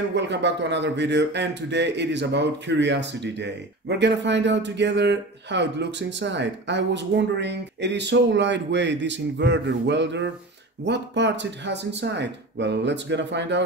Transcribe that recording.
Welcome back to another video, and today it is about Curiosity Day. We're gonna find out together how it looks inside. I was wondering, it is so lightweight, this inverter welder, what parts it has inside? Well, let's gonna find out.